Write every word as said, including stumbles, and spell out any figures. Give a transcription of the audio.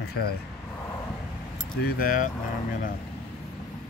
Okay, do that. Now I'm gonna